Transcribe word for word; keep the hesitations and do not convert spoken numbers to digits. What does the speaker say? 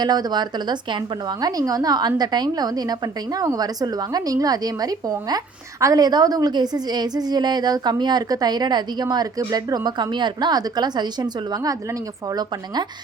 ஏழாவது வாரத்தில் தான் ஸ்கேன் பண்ணுவாங்க. நீங்கள் வந்து அந்த டைமில் வந்து என்ன பண்ணுறீங்கன்னா அவங்க வர சொல்லுவாங்க. நீங்களும் அதே மாதிரி போங்க. அதில் ஏதாவது உங்களுக்கு எஸ்எஸ் எஸ்எஸ்ஜியில் ஏதாவது கம்மியாக இருக்குது, தைராய்டு அதிகமாக இருக்குது, பிளட் ரொம்ப கம்மியாக இருக்குன்னா அதுக்கெல்லாம் சஜஷன் சொல்லுவாங்க. அதெல்லாம் நீங்கள் ஃபாலோ பண்ணுங்கள்.